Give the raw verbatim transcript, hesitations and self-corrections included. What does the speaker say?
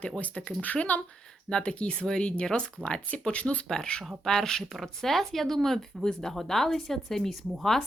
Ось таким чином, на такій своєрідній розкладці. Почну з першого. Перший процес, я думаю, ви здогадалися, це мій смугастик.